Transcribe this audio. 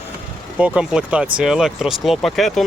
По комплектації електросклопакет у